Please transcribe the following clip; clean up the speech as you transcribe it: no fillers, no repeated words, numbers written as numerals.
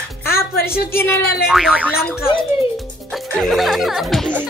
Ah, por eso tiene la lengua blanca.